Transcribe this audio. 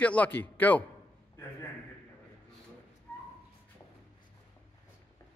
Get lucky. Go. Yeah, you're gonna get.